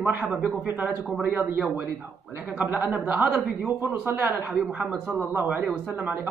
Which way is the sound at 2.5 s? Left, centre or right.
Centre.